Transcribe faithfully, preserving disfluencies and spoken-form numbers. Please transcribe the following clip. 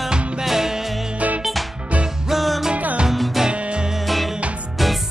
Come dance, run, come dance.